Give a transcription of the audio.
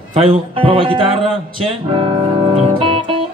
Fai un prova chitarra, c'è? Ok.